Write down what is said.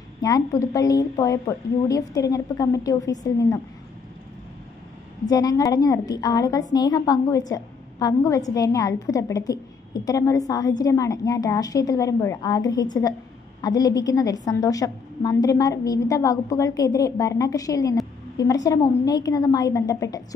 ഞാൻ പുതുപ്പള്ളിയിൽ പോയപ്പോൾ UDF തിരഞ്ഞെടുപ്പ് കമ്മിറ്റി ഓഫീസിൽ നിന്നും ജനങ്ങൾ തടഞ്ഞുനിർത്തി ആളുകൾ സ്നേഹം പങ്കുവച്ചത് എന്നെ അത്ഭുതപ്പെടുത്തി. ഇത്തരമൊരു സാഹചര്യമാണ് ഞാൻ രാഷ്ട്രീയത്തിൽ വരുമ്പോൾ ആഗ്രഹിച്ചത്. അത് ലഭിക്കുന്നതിൽ സന്തോഷം. മന്ത്രിമാർ വിവിധ വകുപ്പുകൾക്കെതിരെ ഭരണകക്ഷിയിൽ നിന്നും വിമർശനമുന്നയിക്കുന്നതുമായി ബന്ധപ്പെട്ട്.